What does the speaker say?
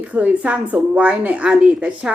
เคยสร้างสมไว้ในอดีตชา